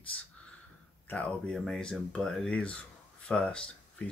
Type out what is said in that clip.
That will be amazing. But it is first.